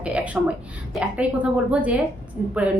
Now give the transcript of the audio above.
এক সময়। একটাই কথা বলবো যে।